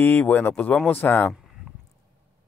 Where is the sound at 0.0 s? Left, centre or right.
Left.